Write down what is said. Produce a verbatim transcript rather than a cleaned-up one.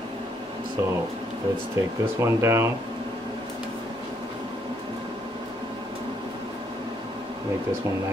So let's take this one down. Make this one nice.